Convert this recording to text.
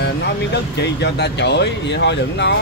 Nói miếng đất chị cho người ta chửi vậy thôi đừng nói.